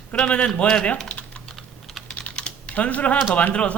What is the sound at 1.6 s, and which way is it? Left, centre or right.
Typing, centre.